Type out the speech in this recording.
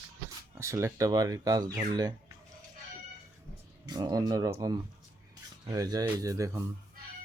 আসলে একটা বাড়ির কাজ ধরলে অন্যরকম হয়ে যায়। এই যে দেখুন।